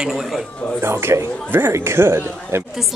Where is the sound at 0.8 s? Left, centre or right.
Right.